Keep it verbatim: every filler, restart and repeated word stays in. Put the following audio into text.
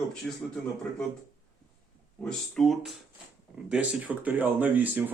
Обчислити, наприклад, ось тут десять факторіал на вісім.